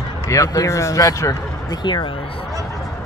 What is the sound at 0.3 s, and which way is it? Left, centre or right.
Speech, left.